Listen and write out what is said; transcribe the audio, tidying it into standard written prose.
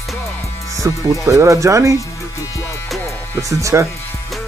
Su puta. ¿Y ahora Johnny? Ese Johnny.